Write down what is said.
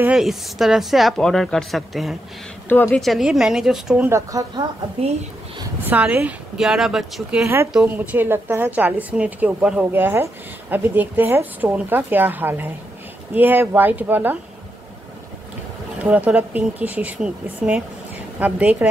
है। इस तरह से आप ऑर्डर कर सकते हैं। तो अभी चलिए, मैंने जो स्टोन रखा था अभी 11:30 बज चुके हैं, तो मुझे लगता है 40 मिनट के ऊपर हो गया है। अभी देखते हैं स्टोन का क्या हाल है। ये है वाइट वाला, थोड़ा थोड़ा पिंक की इसमें आप देख रहे हैं।